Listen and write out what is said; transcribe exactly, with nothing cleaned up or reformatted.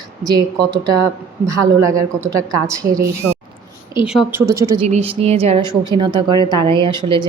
যে কতটা ভালো লাগার, কতটা কাছের এইসব এইসব ছোট ছোট জিনিস নিয়ে যারা শৌখিনতা করে তারাই আসলে।